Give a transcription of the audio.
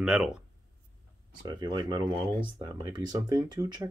Metal. So if you like metal models, that might be something to check.